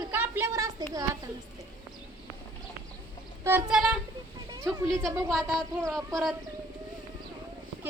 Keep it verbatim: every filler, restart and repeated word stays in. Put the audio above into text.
कापल्यावर असते ग, आता नसते. तर चला, छकुलीचं बघू आता थोडं परत.